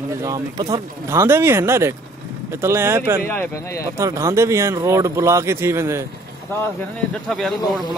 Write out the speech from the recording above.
نظام۔ پتھر ڈھاندے وی ہن نا، ݙیکھ۔ اے تلے آئے پئن۔ پتھر ڈھاندے وی ہن، روڈ بلاک ہی تھی ویندے۔ ڈٹھا پیا روڈ۔